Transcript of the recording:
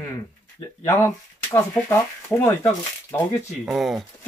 양 한 가서 볼까? 보면 이따 나오겠지. 어.